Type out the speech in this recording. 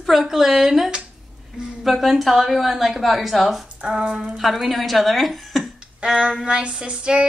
Brooklynn. Brooklynn, tell everyone like about yourself. How do we know each other? My sister